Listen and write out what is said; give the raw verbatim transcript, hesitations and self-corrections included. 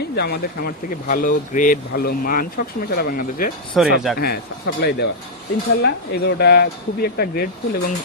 যে আমাদের খামার থেকে ভালো গ্রেড, ভালো মান সবসময় সারা বাংলাদেশে ছড়িয়ে যাক। হ্যাঁ, সাপ্লাই দেওয়া। ইনশাল্লাহ এগুলোটা খুবই একটা গ্রেডফুল এবং।